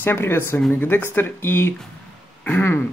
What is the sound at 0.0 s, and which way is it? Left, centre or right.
Speech, left.